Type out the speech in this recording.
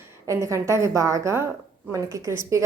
ఎందుకంటే అవి బాగా మనకి క్రిస్పీగా.